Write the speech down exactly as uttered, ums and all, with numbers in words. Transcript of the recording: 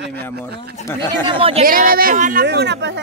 Mi amor. Mire, mi amor, ya Mire, bebé. La mona.